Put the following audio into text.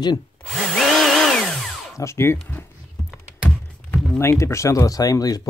Engine. That's new. 90% of the time these